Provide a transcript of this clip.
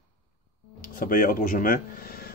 Sobie je odłożymy.